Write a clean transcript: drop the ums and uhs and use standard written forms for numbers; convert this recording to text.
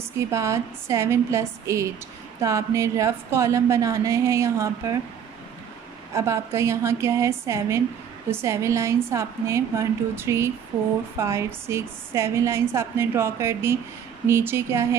उसके बाद 7 + 8, तो आपने रफ़ कॉलम बनाना है यहाँ पर। अब आपका यहाँ क्या है 7, तो 7 लाइंस आपने 1 2 3 4 5 6 7 लाइंस आपने ड्रॉ कर दी। नीचे क्या है?